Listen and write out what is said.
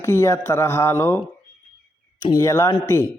రాజకీయ తరహాలో ఎలాంటి.